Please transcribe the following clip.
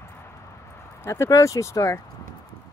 At the grocery store.